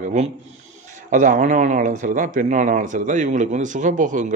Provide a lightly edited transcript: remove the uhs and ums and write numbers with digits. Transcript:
அது ஆணானாலும் சரிதான் பெண்ணானாலும் சரிதான், இவங்களுக்கு வந்து சுகபோகங்கள்.